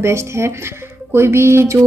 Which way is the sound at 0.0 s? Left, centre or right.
Right.